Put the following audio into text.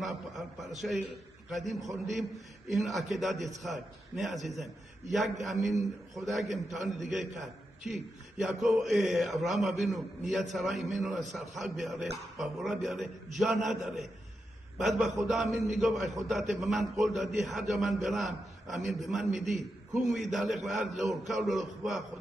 پرشه قدیم خوندیم این عقیدت یצחק. نه عزیزم، یک امین خدا یک امتحان دیگه کرد. چی؟ یعقوب ابراهام אבינו מיד שרה אימנו سرخاک بیاره، بابورا بیاره، جا نداره. بعد با خدا امین می‌گه ای خدا به من قول دادی هر جا من برم امین به من می‌دی. کوم ویدالخ لارض لورکا لرخوا.